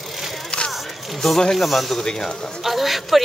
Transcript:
どの辺が満足できなかったの？やっぱり。